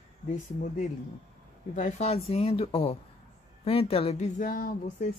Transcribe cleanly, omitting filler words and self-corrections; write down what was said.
Desse modelinho. E vai fazendo, ó. Vem televisão, vocês.